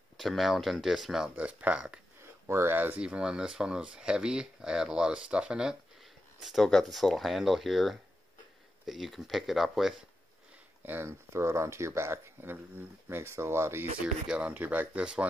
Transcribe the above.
to mount and dismount this pack. Whereas even when this one was heavy, I had a lot of stuff in it. It's still got this little handle here that you can pick it up with and throw it onto your back, and it makes it a lot easier to get onto your back. This one